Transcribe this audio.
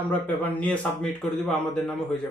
আমরা পেপার নিয়ে সাবমিট করে দিব, আমাদের নামে হয়ে যাবে।